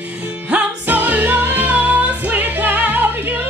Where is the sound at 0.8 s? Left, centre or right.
Right.